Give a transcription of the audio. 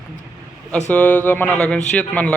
असं जर म्हणावं लागेल, शेत म्हणावं.